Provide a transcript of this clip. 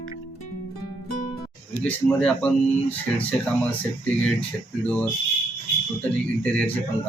फॅब्रिकेशनमध्ये आपण शेडचे कामं, safety gate, safety door, totally इंटेरियरचे पण.